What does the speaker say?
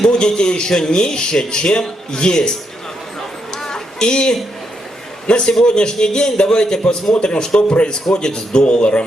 Будете еще нище, чем есть. И на сегодняшний день давайте посмотрим, что происходит с долларом.